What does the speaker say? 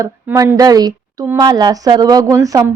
मंडळी, तुम्हाला सर्व गुण.